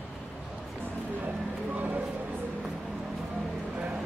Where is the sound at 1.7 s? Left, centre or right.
Right.